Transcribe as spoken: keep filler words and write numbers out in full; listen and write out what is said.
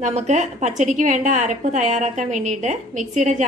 നമുക്ക് പച്ചടിക്ക് വേണ്ട അരപ്പ് തയ്യാറാക്കാൻ വേണ്ടിയിട്ട് മിക്സിയുടെ